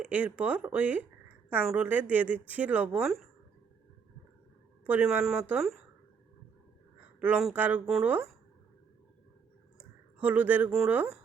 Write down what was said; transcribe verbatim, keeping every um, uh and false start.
এরপর ওই কাঁকরোলে দিয়ে দিচ্ছি লবণ পরিমাণ মতন, লঙ্কার গুঁড়ো, হলুদের গুঁড়ো।